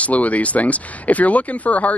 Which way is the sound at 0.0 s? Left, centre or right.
Left.